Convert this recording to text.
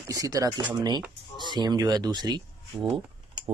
इसी तरह की हमने सेम जो है दूसरी वो।